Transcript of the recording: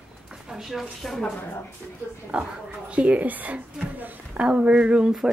Oh, she'll cover it up. Oh, here is our room for